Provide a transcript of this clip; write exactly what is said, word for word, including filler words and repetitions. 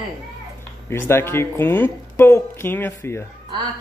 Isso daqui com um pouquinho, minha filha. Ah,